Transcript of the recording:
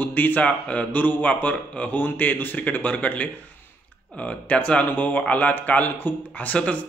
बुद्धीचा दुर्वापर होऊन ते दुसरीकडे भरकटले. त्याचा अनुभव आला काल, खूप हसतच.